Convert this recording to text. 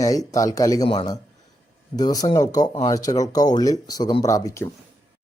താൽക്കാലികമാണ്. ദിവസങ്ങൾക്കോ ആഴ്ചകൾക്കോ ഉള്ളിൽ സുഖം പ്രാപിക്കും.